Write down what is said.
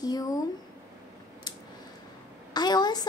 You. I also